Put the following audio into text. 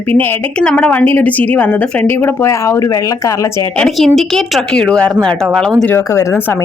പിന്നെ ഇടയ്ക്ക് നമ്മുടെ വണ്ടിയിൽ ഒരു ചിരി വന്നത് ഫ്രണ്ടിൽ കൂടെ പോയ ആ ഒരു വെള്ളക്കാറിലെ ചേട്ടൻ ഇടയ്ക്ക് ഇൻഡിക്കേറ്റർ ഒക്കെ ഇടുമായിരുന്നു കേട്ടോ, വളവും തിരിവൊക്കെ വരുന്ന സമയത്ത്.